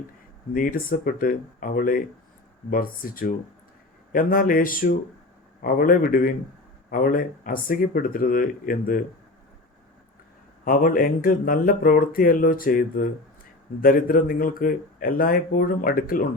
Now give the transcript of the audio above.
നീരസപ്പെട്ട് അവളെ ഭർസിച്ചു. എന്നാൽ യേശു, അവളെ വിടുവിൻ, അവളെ അസഹ്യപ്പെടുത്തരുത് എന്ത്? അവൾ എങ്കൽ നല്ല പ്രവൃത്തിയല്ലോ ചെയ്തത്. ദരിദ്രർ നിങ്ങൾക്ക് എല്ലായ്പ്പോഴും അടുക്കൽ ഉണ്ട്.